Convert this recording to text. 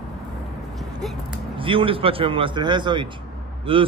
Zi unde îți place mai mult, la Străhea sau aici?